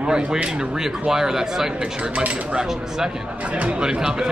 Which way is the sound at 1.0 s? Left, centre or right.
Centre.